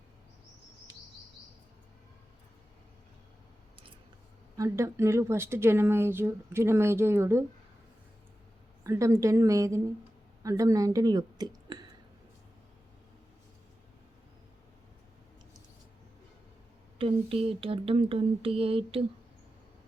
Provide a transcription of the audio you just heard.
అడ్డం నిలువు ఫస్ట్ జనమేజయుడు, అడ్డం 10 మేదిని, అడ్డం 19 యుక్తి. 28 అడ్డం 28.